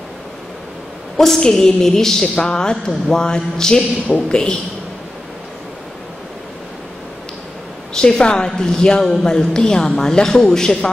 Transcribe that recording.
उसके लिए मेरी शफ़ाअत वाजिब हो गई। शफ़ाअती यौमल क़ियामा लहू।